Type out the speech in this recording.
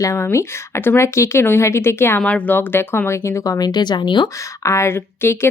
আমি। আর তোমরা কে কে নৈহাটি থেকে আমার ব্লগ দেখো আমাকে কিন্তু কমেন্টে জানিও। আর কে কে।